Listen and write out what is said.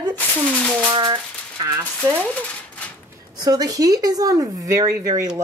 Some more acid. So the heat is on very, very low.